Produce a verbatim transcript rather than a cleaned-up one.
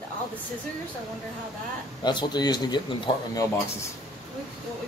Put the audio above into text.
All the scissors, I wonder how that... That's what they're using to get in the apartment mailboxes. We, what we